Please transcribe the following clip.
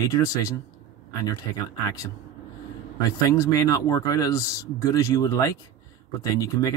Made your decision and you're taking action. Now, things may not work out as good as you would like, but then you can make